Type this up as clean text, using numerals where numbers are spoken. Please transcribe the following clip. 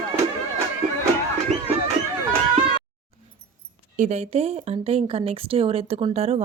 ఇదైతే అంటే ఇంకా నెక్స్ట్ ఎవరు ఎత్తుకుంటారో.